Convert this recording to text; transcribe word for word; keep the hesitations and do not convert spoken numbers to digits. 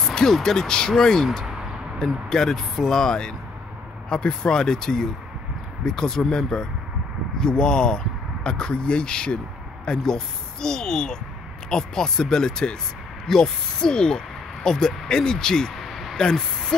Skilled, get it trained, and get it flying. Happy Friday to you. Because remember, you are a creation and you're full of possibilities. You're full of the energy and full.